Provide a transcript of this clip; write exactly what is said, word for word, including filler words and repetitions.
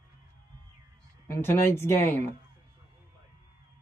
In tonight's game.